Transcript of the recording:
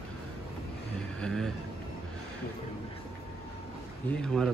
ये है ये हमारा।